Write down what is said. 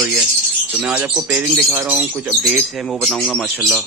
हुई है। तो मैं आज आपको पेयरिंग दिखा रहा हूँ, कुछ अपडेट्स हैं वो बताऊंगा माशाल्लाह।